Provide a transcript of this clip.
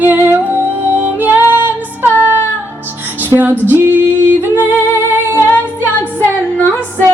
Nie umiem spać. Świat dziwny jest jak sen.